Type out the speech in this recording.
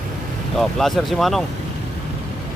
Oh, flasher si Manong.